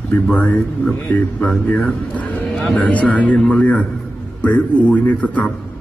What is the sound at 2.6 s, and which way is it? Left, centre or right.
A man's voice, left.